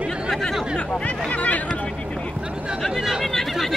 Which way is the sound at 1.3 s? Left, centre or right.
Left.